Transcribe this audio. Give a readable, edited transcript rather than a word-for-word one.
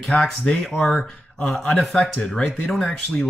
Macaques, they are unaffected, right? They don't actually